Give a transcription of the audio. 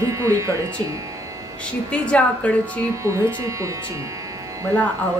कुणीकडची, क्षितिजाकडची पुढची पुढची, मला आवड.